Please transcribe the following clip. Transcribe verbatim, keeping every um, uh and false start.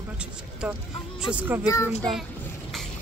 Zobaczyć, jak to wszystko wygląda.